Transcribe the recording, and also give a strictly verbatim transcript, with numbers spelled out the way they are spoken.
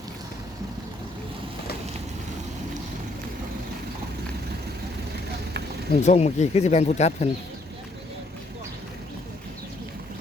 หนึ่งส่งเมื่อกี้คือสิเป็นผู้จัดเพิ่น